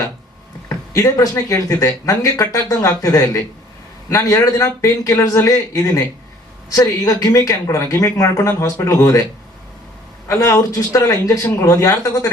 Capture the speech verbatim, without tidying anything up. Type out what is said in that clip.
ಇದೇ ಪ್ರಶ್ನೆ ಕೇಳ್ತಿದ್ದೆ. ನನಗೆ ಕಟ್ಟಾಗ್ದಂಗೆ ಆಗ್ತಿದೆ ಅಲ್ಲಿ. ನಾನು ಎರಡು ದಿನ ಪೇನ್ ಕಿಲ್ಲರ್ಸ್ ಅಲ್ಲಿ ಇದ್ದೀನಿ. ಸರಿ, ಈಗ ಗಿಮಿಕ್ ಅನ್ಕೊಳ್ಳೋಣ. ಗಿಮಿಕ್ ಮಾಡ್ಕೊಂಡು ನಾನು ಹಾಸ್ಪಿಟ್ಲ್ಗೆ ಹೋದೆ. ಅಲ್ಲ, ಅವ್ರು ಚುಚ್ತಾರಲ್ಲ ಇಂಜೆಕ್ಷನ್ಗಳು, ಅದು ಯಾರು ತಗೋತಾರೆ?